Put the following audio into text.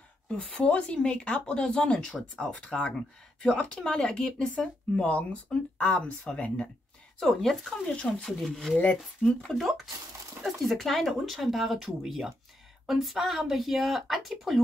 Bevor Sie Make-up oder Sonnenschutz auftragen. Für optimale Ergebnisse morgens und abends verwenden. So, und jetzt kommen wir schon zu dem letzten Produkt. Das ist diese kleine, unscheinbare Tube hier. Und zwar haben wir hier Anti-Pollution.